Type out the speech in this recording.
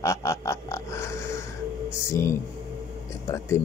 Sim, é para ter.